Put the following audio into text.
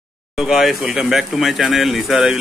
Guys, welcome back to my channel Nisar.